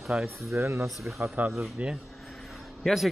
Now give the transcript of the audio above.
Hatayı sizlere nasıl bir hatadır diye. Gerçekten.